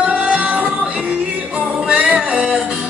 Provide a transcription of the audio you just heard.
Hoʻi ʻoe.